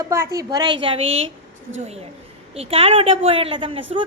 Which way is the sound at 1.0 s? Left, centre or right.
Right.